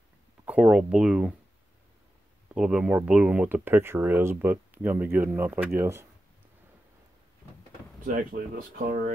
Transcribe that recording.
Coral blue. A little bit more blue than what the picture is, but gonna be good enough, I guess. It's actually this color.